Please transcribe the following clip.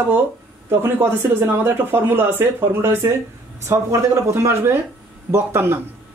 তখনই কথা ছিল যে আমাদের একটা ফর্মুলা আছে। ফর্মুলা হয়েছে সলভ করতে গেলে প্রথমে আসবে বক্তার নাম।